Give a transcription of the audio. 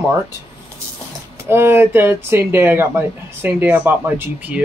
Walmart. That same day I bought my GPU.